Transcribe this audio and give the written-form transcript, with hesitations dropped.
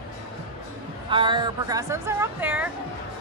Our progressives are up there.